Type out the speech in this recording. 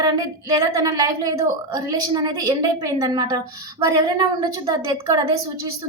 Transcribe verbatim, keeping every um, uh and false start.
లేదా తన లైఫ్లో ఏదో రిలేషన్ అనేది ఎండ్ అయిపోయిందనమాట. వారు ఎవరైనా ఉండొచ్చు. The death card అదే సూచిస్తుంది.